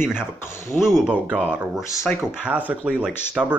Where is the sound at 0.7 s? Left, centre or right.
Centre.